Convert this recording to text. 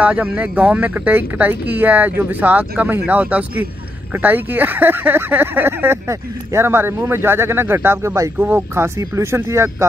आज हमने गांव में कटाई की है, जो वैसाख का महीना होता है उसकी कटाई की है। यार हमारे मुंह में जा जाके ना घटा आपके भाई को वो खांसी पोल्यूशन थी या।